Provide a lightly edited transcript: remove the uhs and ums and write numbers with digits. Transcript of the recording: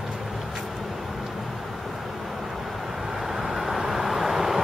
(no speech)